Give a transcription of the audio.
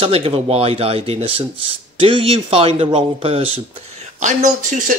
Something of a wide-eyed innocence. Do you find the wrong person? I'm not too certain.